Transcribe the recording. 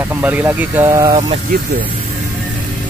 Kembali lagi ke masjid tuh.